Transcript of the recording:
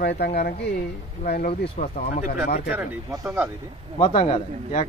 రైతాంగానికి లైన్లోకి తీసుకొస్తాం అమ్మకానికి మార్కెట్. మొత్తం కాదు ఇది, మొత్తం కాదు.